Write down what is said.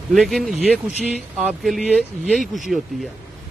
लेकिन ये खुशी आपके लिए यही खुशी होती है।